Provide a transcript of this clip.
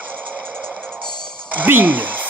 Bing!